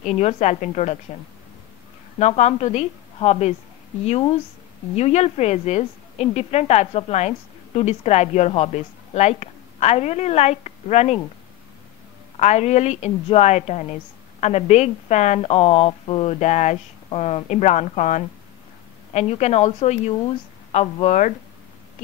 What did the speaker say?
in your self-introduction. Now come to the hobbies. Use usual phrases in different types of lines to describe your hobbies. Like, I really like running. I really enjoy tennis. I'm a big fan of dash Imran Khan. And you can also use a word.